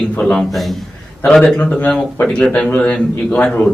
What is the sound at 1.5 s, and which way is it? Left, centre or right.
A man's voice, centre.